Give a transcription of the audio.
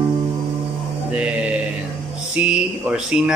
Then C or C9.